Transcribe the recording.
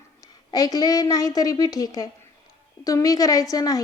ऐकले नाही तरी बी ठीक आहे. तुम्ही करायचं नाही.